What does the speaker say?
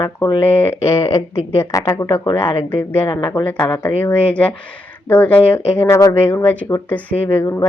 করলে একদিক দিয়ে কাটাকুটা করে আরেক দিক দিয়ে রান্না করলে তাড়াতাড়ি হয়ে যায়। তো যাই হোক, এখানে আবার বেগুন ভাজি করতেছি। বেগুন।